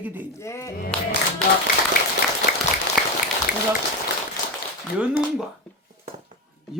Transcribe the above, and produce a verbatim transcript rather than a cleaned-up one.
돼 있는 거예요. 그러니까 연운과.